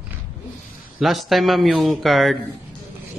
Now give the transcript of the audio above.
Last time, ma'am, yung card.